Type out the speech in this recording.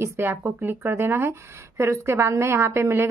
इस पे आपको क्लिक कर देना है। फिर उसके बाद में यहाँ पे मिलेगा।